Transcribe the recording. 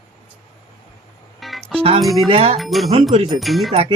স্বামী বিলা গ্রহণ করেছে, তুমি তাকে।